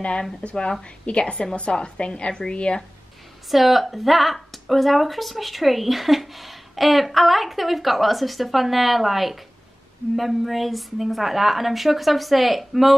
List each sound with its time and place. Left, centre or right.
0.4 s a woman's voice: left
3.4 s speech: centre